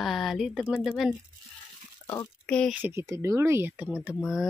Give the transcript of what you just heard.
Teman-teman. Oke, segitu dulu ya teman-teman.